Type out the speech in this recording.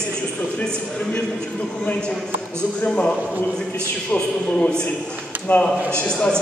1130 примірників документів, зокрема у 2006 році на 16.